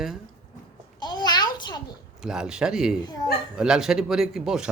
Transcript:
লাল শাড়ি। লাল শাড়ি? ওই লাল শাড়ি পরে কি বউ?